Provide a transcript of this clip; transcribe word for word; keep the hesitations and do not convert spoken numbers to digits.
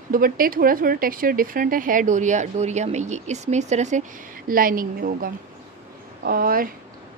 दुपट्टे थोड़ा थोड़ा टेक्सचर डिफरेंट है, है डोरिया डोरिया में, ये इसमें इस तरह से लाइनिंग में होगा। और।